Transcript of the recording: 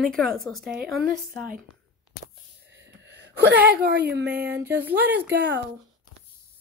The girls will stay on this side. Who the heck are you, man? Just let us go.